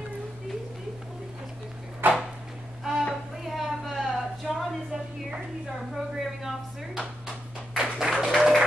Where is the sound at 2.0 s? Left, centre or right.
Right.